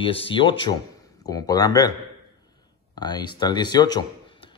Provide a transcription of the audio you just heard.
18, como podrán ver. Ahí está el 18.